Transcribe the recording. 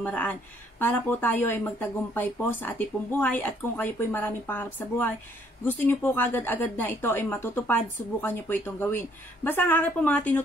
Pamamaraan para po tayo ay magtagumpay po sa ating pong buhay. At kung kayo po ay maraming pangarap sa buhay, gusto nyo po kagad-agad na ito ay matutupad, subukan nyo po itong gawin. Basta ang aking po mga